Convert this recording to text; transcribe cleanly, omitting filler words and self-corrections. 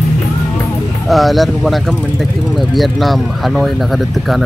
எல்லாருக்கும் வணக்கம். இன்றைக்கும் வியட்நாம் ஹனோய் நகரத்துக்கான